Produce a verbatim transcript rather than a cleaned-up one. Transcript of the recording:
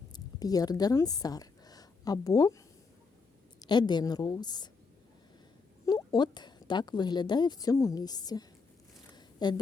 П'єр де Ронсар або Еден Роуз. Ну, от так виглядає в цьому місці.